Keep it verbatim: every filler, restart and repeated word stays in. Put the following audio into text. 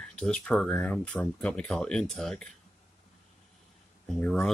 to this program from a company called Enttec, and we run.